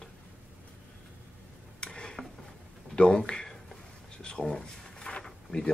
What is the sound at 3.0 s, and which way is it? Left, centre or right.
Speech, left.